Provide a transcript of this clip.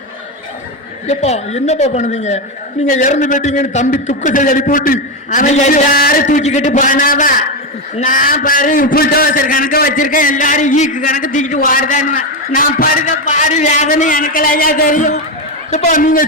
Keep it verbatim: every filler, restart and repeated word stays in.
எப்பா, என்னப்பா பண்ணுவீங்க? நீங்க இறந்து போயிட்டீங்கன்னு தம்பி துக்க செய்தி அனுப்பி போட்டு அவன் எல்லாரும் தூக்கிக்கிட்டு போனாவா? நான் பாரு புல்டோசர் கணக்க வச்சிருக்கேன், எல்லாரும் ஈக்கு கணக்கு தூக்கிட்டு ஓடுதான்னு. நான் படுத பாடு வேதனை எனக்கெல்லாம் தெரியும். எப்பா, நீங்க.